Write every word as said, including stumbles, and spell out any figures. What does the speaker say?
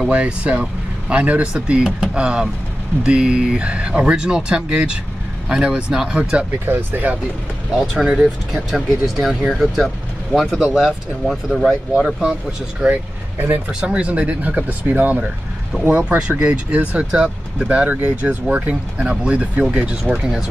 Away. So I noticed that the um, the original temp gauge I know is not hooked up because they have the alternative temp gauges down here hooked up, one for the left and one for the right water pump, which is great. And then for some reason they didn't hook up the speedometer. The oil pressure gauge is hooked up, the battery gauge is working, and I believe the fuel gauge is working as